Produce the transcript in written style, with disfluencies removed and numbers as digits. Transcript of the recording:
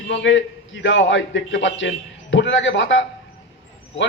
পশ্চিমবঙ্গে কি দেওয়া হয় দেখতে পাচ্ছেন। ভোটের আগে ভাতা। ঘরে।